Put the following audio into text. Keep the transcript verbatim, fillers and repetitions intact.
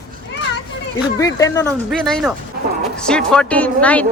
ಇದು B ten, ನಮ್ದು B nine, seat forty nine.